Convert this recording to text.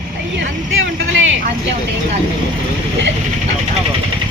అంతే ఉంటదిలే. అంతే ఉంటాయి, కాదు.